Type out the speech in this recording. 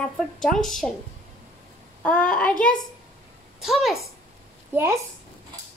Knapford Junction. I guess Thomas. Yes?